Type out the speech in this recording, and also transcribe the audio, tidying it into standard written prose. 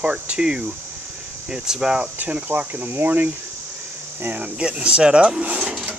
Part 2. It's about 10 o'clock in the morning and I'm getting set up.